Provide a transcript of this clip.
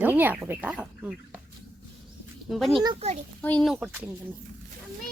ನೀನೇ ಹಾಕೋಬೇಕಾ? ಹ್ಞೂ, ಬನ್ನಿ. ಇನ್ನೂ ಕೊಡ್ತೀನಿ, ಬನ್ನಿ.